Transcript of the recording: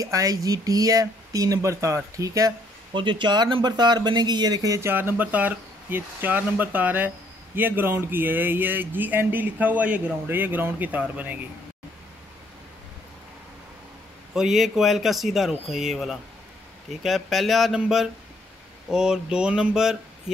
IGT है, 3 number तार, ठीक है। और जो 4 नंबर तार बनेगी, ये देखिए ये 4 नंबर तार, ये 4 नंबर तार है, ये ग्राउंड की है, ये GND लिखा हुआ, ये ग्राउंड है, ये ग्राउंड की तार बनेगी। और ये कॉइल का सीधा रुख है ये वाला, ठीक है। पहला नंबर और 2 नंबर।